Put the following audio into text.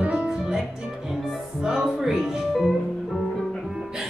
Eclectic and so free.